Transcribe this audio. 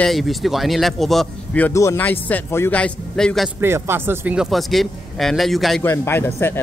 If you still got any left over, we will do a nice set for you guys. Let you guys play a fastest finger first game and let you guys go and buy the set.